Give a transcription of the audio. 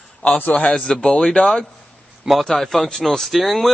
Also has the Bully Dog multifunctional steering wheel.